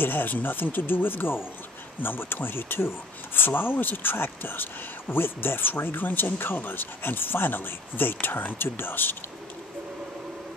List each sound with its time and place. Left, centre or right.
0.0 s speech: left